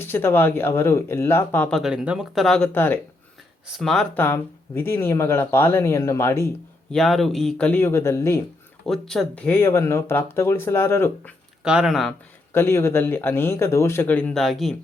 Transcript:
ನಿಶ್ಚಿತವಾಗಿ ಅವರು ಎಲ್ಲ ಪಾಪಗಳಿಂದ ಮುಕ್ತರಾಗುತ್ತಾರೆ. ಸ್ಮಾರ್ತ ವಿಧಿ ನಿಯಮಗಳ ಪಾಲನೆಯನ್ನು ಮಾಡಿ ಯಾರು ಈ ಕಲಿಯುಗದಲ್ಲಿ ಉಚ್ಚ ಧ್ಯೇಯವನ್ನು ಪ್ರಾಪ್ತಗೊಳಿಸಲಾರರು. ಕಾರಣ, ಕಲಿಯುಗದಲ್ಲಿ ಅನೇಕ ದೋಷಗಳಿಂದಾಗಿ.